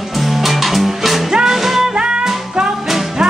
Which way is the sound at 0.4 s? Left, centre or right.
Centre.